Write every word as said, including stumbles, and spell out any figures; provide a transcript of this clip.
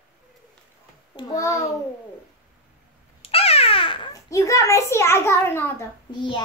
Whoa. Ah! You got Messi, I got Ronaldo. Yeah.